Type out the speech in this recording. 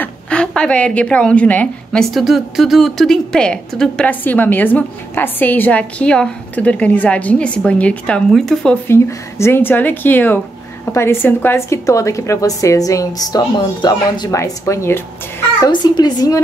Ai, vai erguer pra onde, né? Mas tudo, tudo, tudo em pé, tudo pra cima mesmo. Passei já aqui, ó, tudo organizadinho. Esse banheiro que tá muito fofinho. Gente, olha aqui eu, aparecendo quase que toda aqui pra vocês, gente. Estou amando, tô amando demais esse banheiro. Tão simplesinho, né?